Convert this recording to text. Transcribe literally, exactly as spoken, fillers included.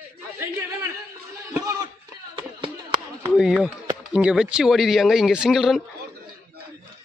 ஐயோ, இங்கே வச்சு ஓடிடுறாங்க. இங்கே சிங்கிள் ரன்.